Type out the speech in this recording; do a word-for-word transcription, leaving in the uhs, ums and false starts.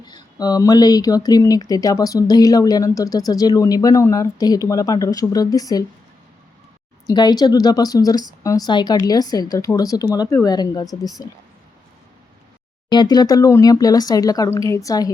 मलई किंवा क्रीम निघते त्यापासून दही लावल्यानंतर त्याचं जे लोणी बनवणार ते हे तुम्हाला पांढरं शुभ्र दिसेल. गाईच्या दुधापासून जर साय काढली असेल तर थोडंसं तुम्हाला पिवळ्या रंगाचं दिसेल. यातील आता लोणी आपल्याला साईडला काढून घ्यायचं आहे.